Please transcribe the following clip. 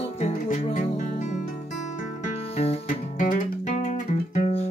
Something was wrong.